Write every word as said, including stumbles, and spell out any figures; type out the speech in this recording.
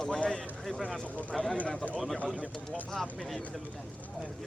ให้ให้พนักงานสอบสวน ครับให้พนักงานสอบสวนมาก่อน เดี๋ยวผมว่าภาพไม่ดีมันจะหลุด